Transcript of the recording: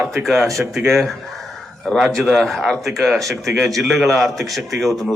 ಆರ್ಥಿಕ ಶಕ್ತಿಗೆ, ರಾಜ್ಯದ ಆರ್ಥಿಕ ಶಕ್ತಿಗೆ, ಜಿಲ್ಲೆಗಳ ಆರ್ಥಿಕ ಶಕ್ತಿಗೆ ಇವತ್ತು.